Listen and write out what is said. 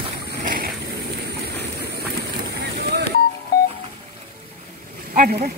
À, được đấy.